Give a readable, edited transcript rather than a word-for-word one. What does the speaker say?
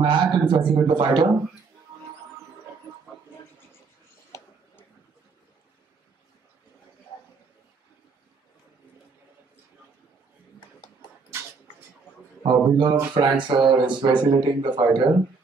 Mat and facilitate the fighter. Our beloved Frank sir is facilitating the fighter.